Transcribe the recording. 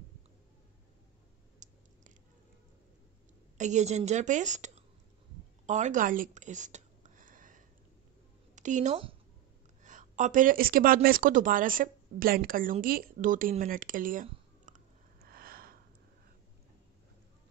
ये ginger paste और garlic paste तीनों। और फिर इसके बाद मैं इसको दोबारा से ब्लेंड कर लूँगी 2-3 मिनट के लिए।